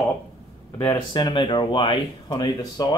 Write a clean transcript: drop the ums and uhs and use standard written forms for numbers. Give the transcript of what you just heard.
About a centimetre away on either side.